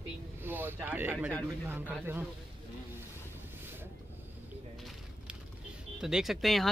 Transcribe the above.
एक मिनट, एक मिनट, मैं ऑन करता हूँ। तो देख सकते हैं यहाँ।